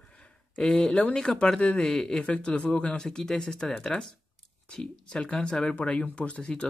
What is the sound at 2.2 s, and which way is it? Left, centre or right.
Speech, left.